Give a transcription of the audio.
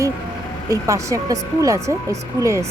এই পাশে একটা স্কুল আছে, ওই স্কুলে।